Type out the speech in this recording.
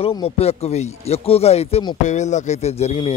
31,000, ఎక్కువగా అయితే 30,000 దాకా అయితే జరిగినాయి.